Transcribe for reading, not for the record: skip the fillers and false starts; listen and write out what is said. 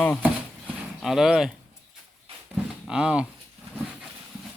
เอาเลย เอา